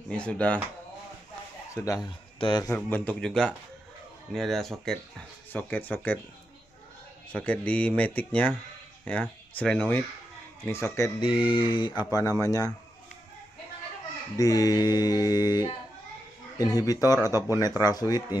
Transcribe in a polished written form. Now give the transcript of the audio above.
Ini sudah terbentuk juga. Ini ada soket di maticnya ya, solenoid. Ini soket di apa namanya, di inhibitor ataupun netral switch.